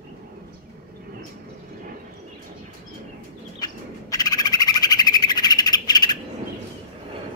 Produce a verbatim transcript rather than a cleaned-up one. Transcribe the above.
(no speech)